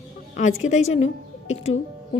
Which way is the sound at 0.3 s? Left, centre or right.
Left.